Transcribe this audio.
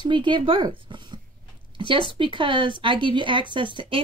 Me give birth. Just because I give you access to